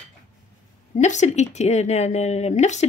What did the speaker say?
نفس.